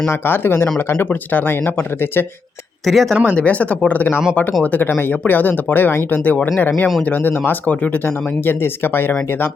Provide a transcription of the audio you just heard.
நான் கார்த்திக் வந்து நம்மளை கண்டுபிடிச்சிட்டாருனா என்ன பண்ணுறது? ச்சே, தெரியாதனமா அந்த வேஷத்தை போடுறதுக்கு நாம பாட்டுக்கு ஒத்துக்கிட்டோமே. எப்படியாவது அந்த புடவை வாங்கிட்டு வந்து உடனே ரம்யா மூஞ்சில் வந்து இந்த மாஸ்க்கை ஒட்டி விட்டு நம்ம இங்கேருந்து எஸ்கேப் ஆயிட வேண்டியதான்.